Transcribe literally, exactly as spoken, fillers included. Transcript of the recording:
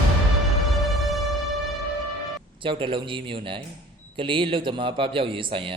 ကျောက်တလုံးကြီးမြို့၌ ကလေးအလုပ်သမားပပျောက်ရေးဆိုင်ရာ။